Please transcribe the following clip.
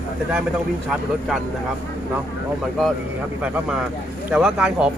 จะได้ไม่ต้องวิ่งชาร์จรถกันนะครับเนาะเพราะมันก็ดีครับมีไฟเข้ามา แต่ว่าการขอ